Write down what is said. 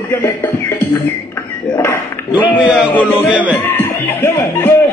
Doumbouya Golo Geme.